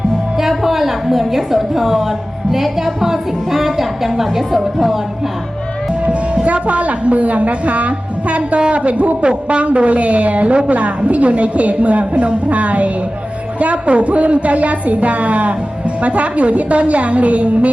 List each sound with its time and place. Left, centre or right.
0.3 s a woman's voice: centre
6.1 s a woman's voice: right